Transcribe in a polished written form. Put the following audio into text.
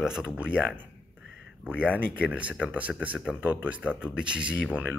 Era stato Buriani. Buriani che nel 77-78 è stato decisivo.